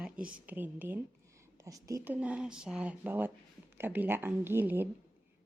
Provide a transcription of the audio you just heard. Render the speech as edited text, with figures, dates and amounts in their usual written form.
Screen din. Tapos dito na sa bawat kabila ang gilid.